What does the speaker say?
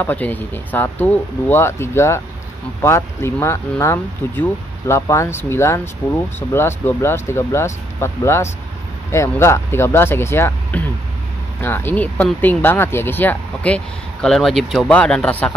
Cuy di sini? 1, 2, 3, 4, 5, 6, 7, 8, 9, 10, 11, 12, 13, 14. Enggak, 13 ya guys ya. Nah, ini penting banget ya guys ya. Oke, kalian wajib coba dan rasakan.